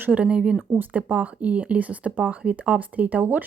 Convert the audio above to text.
Поширений він у степах і лісостепах від Австрії та Угорщини.